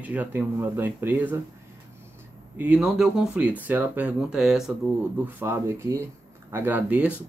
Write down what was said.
Já tem o número da empresa. E não deu conflito. Se era a pergunta é essa do Fábio aqui, agradeço.